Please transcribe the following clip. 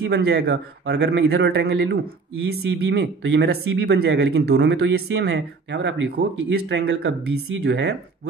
बन जाएगा, और अगर मैं इधर वाला ट्रायंगल ले लूँ ECB में तो ये मेरा CB बन जाएगा, लेकिन दोनों में तो ये सेम है। तो यहाँ पर आप लिखो कि इस ट्रायंगल का BC जो है वो